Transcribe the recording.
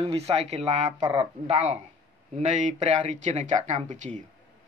វិស័យកីឡាប្រដាល់នៃព្រះរាជាណាចក្រកម្ពុជា។